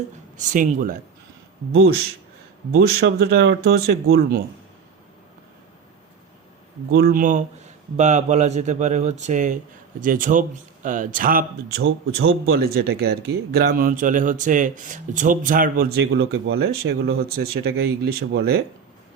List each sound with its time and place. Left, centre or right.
0.3 s speech: right
2.7 s speech: right
6.9 s speech: right
11.8 s speech: right